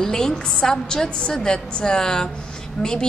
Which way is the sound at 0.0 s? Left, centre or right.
Centre.